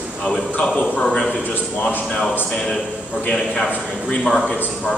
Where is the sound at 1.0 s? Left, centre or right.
Centre.